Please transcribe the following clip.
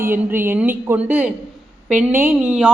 என்று எண்ணிக் கொண்டு, பெண்ணே, நீ.